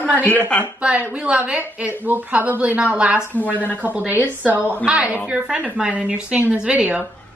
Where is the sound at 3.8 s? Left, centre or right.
Right.